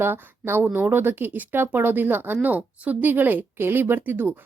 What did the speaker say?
ನಾವು ನೋಡೋದಕ್ಕೆ ಇಷ್ಟಪಡೋದಿಲ್ಲ ಅನ್ನೋ ಸುದ್ದಿಗಳೇ ಕೇಳಿ ಬರ್ತಿದ್ವು.